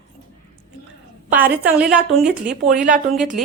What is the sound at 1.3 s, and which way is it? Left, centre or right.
Speech, centre.